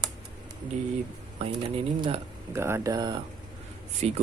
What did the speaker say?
Di mainan ini nggak ada figur.